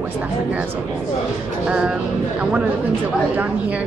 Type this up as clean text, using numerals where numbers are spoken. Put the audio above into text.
West Africa as a whole. And one of the things that we've done here